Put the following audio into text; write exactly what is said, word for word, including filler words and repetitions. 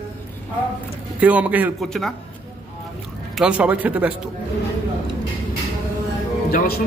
কেউ আমাকে হেল্প করছে না, কারণ সবাই খেতে ব্যস্ত। যাওয়ার সময়।